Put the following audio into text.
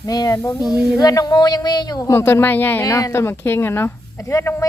แม่นบ่มี บ่มีเลย เพื่อนน้องโมยังมีอยู่ หมองต้นไม้ใหญ่อะเนาะต้นมะเข่งอะเนาะ เพื่อนน้องเม